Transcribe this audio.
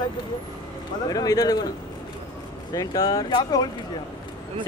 Madam इधर देखो ना, सेंटर। यहाँ पे होल्ड कीजिए आप।